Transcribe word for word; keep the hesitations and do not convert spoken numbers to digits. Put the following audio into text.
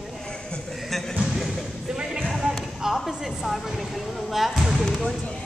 Then we're gonna come up the opposite side. We're gonna come to the left. We're gonna go into